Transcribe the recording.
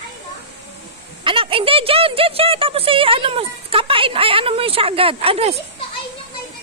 Anak, hindi, dyan siya. Tapos ay, ano mo, kapain, ay ano mo siya agad. Andres.